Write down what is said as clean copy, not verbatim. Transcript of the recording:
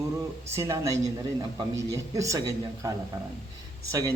Sinanay niyo na rin ang pamilya niyo sa ganyang kalakaran. Sa